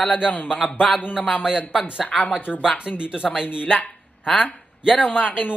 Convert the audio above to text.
Talagang mga bagong namamayagpag sa amateur boxing dito sa Maynila. Ha? Yan ang mga